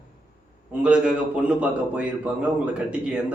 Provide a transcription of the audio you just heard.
உங்களுக்காக பொண்ணு பார்க்க போயிருப்பாங்க. உங்களை கட்டிக்க எந்த